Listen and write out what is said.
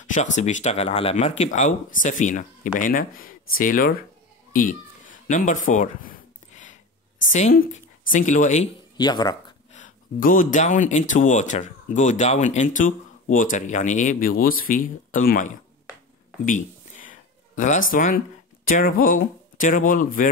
شخص بيشتغل على مركب أو سفينة، يبقى هنا sailor E. Number 4، sink. Sink اللي هو إيه؟ يغرق. Go down into water. Go down into water يعني إيه؟ بيغوص في المية، B. The last one، terrible. Terrible.